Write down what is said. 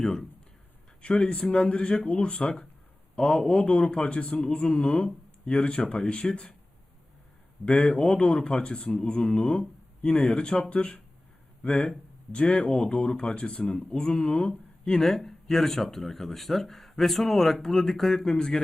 Biliyorum. Şöyle isimlendirecek olursak AO doğru parçasının uzunluğu yarıçapa eşit. BO doğru parçasının uzunluğu yine yarıçaptır. Ve CO doğru parçasının uzunluğu yine yarıçaptır arkadaşlar. Ve son olarak burada dikkat etmemiz gereken